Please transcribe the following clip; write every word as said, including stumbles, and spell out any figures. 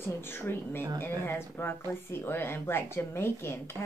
Treatment, okay. And it has broccoli seed oil and black Jamaican.